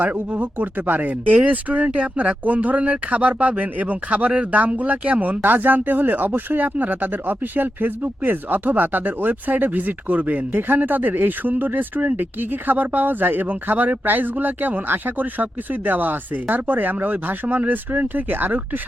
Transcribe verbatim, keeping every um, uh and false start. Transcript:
উপভোগ করতে পারেন। এই রেস্টুরেন্টে আপনারা কোন ধরনের খাবার পাবেন এবং খাবারের দামগুলা কেমন তা জানতে হলে অবশ্যই আপনারা তাদের official Facebook page অথবা তাদের ওয়েবসাইটে ভিজিট করবেন। সেখানে তাদের এই সুন্দর রেস্টুরেন্টে কি কি খাবার পাওয়া যায় এবং খাবারের প্রাইসগুলা কেমন আশা করি সবকিছুই দেওয়া আছে। তারপরে আমরা ওই ভাসমান রেস্টুরেন্ট থেকে আরো একটু।